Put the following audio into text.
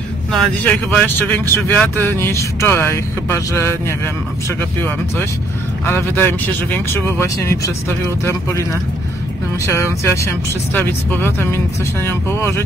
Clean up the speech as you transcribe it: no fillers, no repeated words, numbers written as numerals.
No a dzisiaj chyba jeszcze większy wiatr niż wczoraj, chyba że nie wiem, przegapiłam coś, ale wydaje mi się, że większy, bo właśnie mi przestawiło trampolinę. No, musiałem ja się przystawić z powrotem i coś na nią położyć.